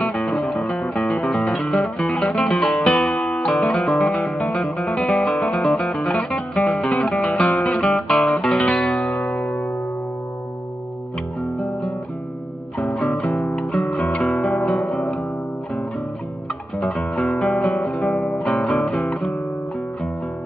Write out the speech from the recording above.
(no speech)